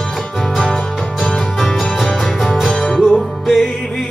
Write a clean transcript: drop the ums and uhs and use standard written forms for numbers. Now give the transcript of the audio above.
Oh, baby.